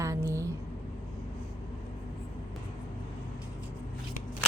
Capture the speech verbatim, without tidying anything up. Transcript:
นี้